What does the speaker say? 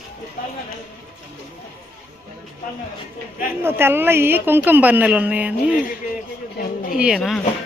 ఏందో తెల్ల ఈ కుంకుమ బన్నెలు ఉన్నాయని ఇయేనా?